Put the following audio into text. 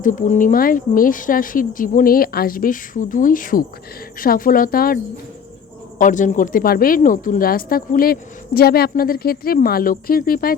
পূর্ণিমায় মেষ রাশির জীবনে আসবে শুধুই সুখ, সফলতা অর্জন করতে পারবে, নতুন রাস্তা খুলে যাবে আপনাদের ক্ষেত্রে মা লক্ষ্মীর কৃপায়।